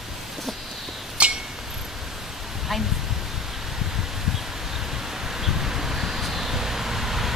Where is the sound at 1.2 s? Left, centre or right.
Right.